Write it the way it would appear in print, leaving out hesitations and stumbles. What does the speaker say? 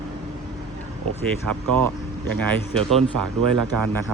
โอเคครับ ก็ยังไงเสี่ยวต้นฝากด้วยละกันนะครับ